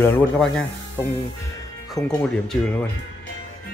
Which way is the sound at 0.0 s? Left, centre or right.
Centre.